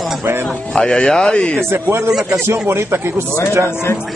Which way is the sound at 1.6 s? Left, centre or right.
Right.